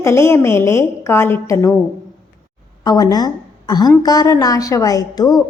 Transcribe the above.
ತಲೆಯ ಮೇಲೆ ಕಾಲಿಟ್ಟನು. ಅವನ ಅಹಂಕಾರ ನಾಶವಾಯಿತು.